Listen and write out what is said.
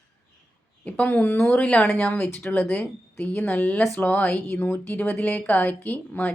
ഇപ്പം 300-ലാണ് ഞാൻ വെച്ചിട്ടുള്ളത്. തീ നല്ല സ്ലോ ആയി. ഈ 120-ലേക്കാക്കി.